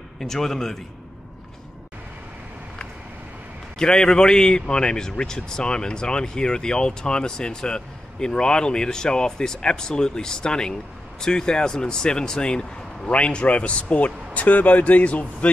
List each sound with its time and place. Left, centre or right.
0.2 s a man's voice: centre
3.7 s a man's voice: centre